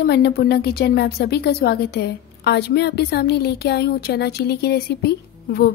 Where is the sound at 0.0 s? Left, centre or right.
Left.